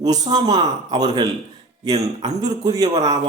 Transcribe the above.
Usama அவர்கள் என் அன்பிற்குரியவராவார்.